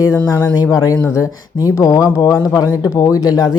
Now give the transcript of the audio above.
ചെയ്തെന്നാണ് നീ പറയുന്നത്? നീ പോകാം പോകാമെന്ന് പറഞ്ഞിട്ട് പോയില്ലല്ലോ. അത്.